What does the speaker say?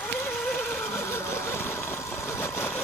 No.